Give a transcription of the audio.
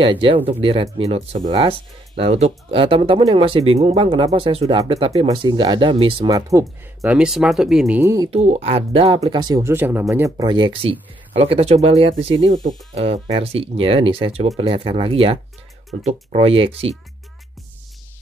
Aja untuk di Redmi Note 11. Nah, untuk teman-teman yang masih bingung, Bang, kenapa saya sudah update tapi masih nggak ada Mi Smart Hub. Nah, Mi Smart Hub ini itu ada aplikasi khusus yang namanya proyeksi. Kalau kita coba lihat di sini untuk versinya nih, saya coba perlihatkan lagi ya untuk proyeksi.